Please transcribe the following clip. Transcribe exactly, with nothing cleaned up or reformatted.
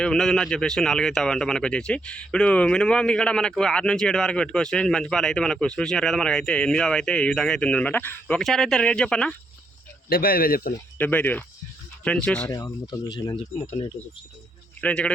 ఉన్నది ఉన్నది చెప్పేసి నాలుగైతే అంటే మనకు వచ్చేసి ఇప్పుడు మినిమం ఇక్కడ మనకు ఆరు నుంచి ఏడు వరకు పెట్టుకోవచ్చు. మంచి పాలు అయితే మనకు చూసినారు కదా, మనకైతే ఎనిమిదవ అయితే ఈ విధంగా అయితే ఉందన్నమాట. ఒకసారి అయితే రేట్ చెప్పన్నా? డెబ్బై ఐదు వేలు చెప్తున్నా. డెబ్బై ఐదు వేలు ఫ్రెండ్స్. సరే, అవును, మొత్తం చూసాను అని చెప్పి మొత్తం నీట్గా చూపిస్తాను. ఫ్రెండ్స్, ఇక్కడ.